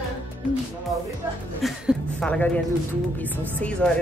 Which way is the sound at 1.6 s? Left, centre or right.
Centre.